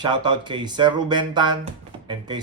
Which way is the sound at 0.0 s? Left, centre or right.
Centre.